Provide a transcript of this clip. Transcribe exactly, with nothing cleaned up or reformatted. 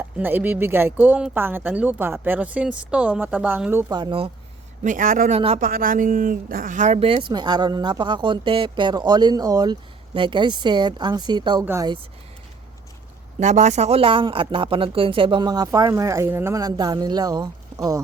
Na ibibigay kung pangit ang lupa. Pero since to, mataba ang lupa, no? May araw na napakaraming harvest, may araw na napakakonti, pero all in all, like I said, ang sitaw, guys, nabasa ko lang at napanood ko yun sa ibang mga farmer, ayun na naman, ang dami nila, oh. Oh.